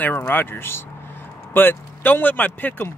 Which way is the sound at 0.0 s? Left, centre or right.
Left.